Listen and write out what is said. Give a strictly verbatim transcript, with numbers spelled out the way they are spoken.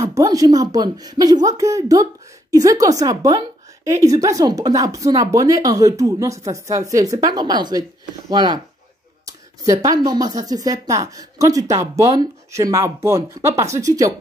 M'abonne, je m'abonne. Mais je vois que d'autres, ils veulent qu'on s'abonne et ils veulent pas son, son abonné en retour. Non, ça, ça, ça, c'est pas normal en fait. Voilà. C'est pas normal, ça se fait pas. Quand tu t'abonnes, je m'abonne. Pas parce que tu es